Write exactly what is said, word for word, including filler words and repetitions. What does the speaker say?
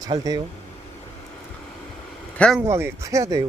잘 돼요. 태양광이 커야 돼요.